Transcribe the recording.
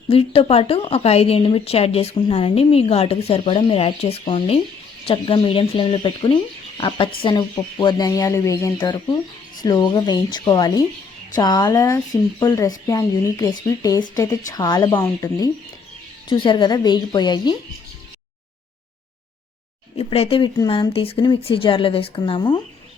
వీటితో పాటు ఒక 5 ఎండుమిర్చి యాడ్ చేసుకుంటున్నానండి. మీ ఘాటుకు సరిపడా మీరు యాడ్ చేసుకోండి. చక్కగా మీడియం ఫ్లేమ్లో పెట్టుకుని ఆ పచ్చిశనగపప్పు ధనియాలు వేగేంత వరకు స్లోగా వేయించుకోవాలి. చాలా simple recipe and unique recipe. Taste అయితే చాలా బాగుంటుంది. చూసారు కదా, వేగిపోయాయి. ఇప్పుడైతే వీటిని మనం తీసుకుని మిక్సీ జార్లో వేసుకుందాము.